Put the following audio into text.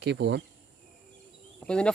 പോവാം. അപ്പോൾ ഇതിന്റെ